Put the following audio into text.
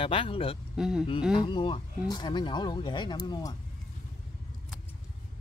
Bán không được. Ừ, không mua. Em mới nhổ luôn rễ nào mới mua.